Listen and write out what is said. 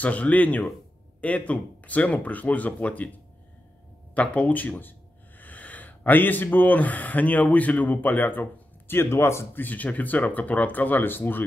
Сожалению, эту цену пришлось заплатить. Так получилось. А если бы он не выселил бы поляков, те 20 тысяч офицеров, которые отказались служить,